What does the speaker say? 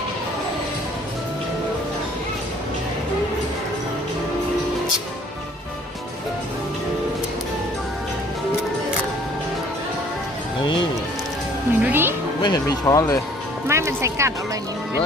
นี่ ไหนดูดิ ไม่เห็นมีช้อนเลย ไม่มันใช้กัดเอาเลยนี่มัน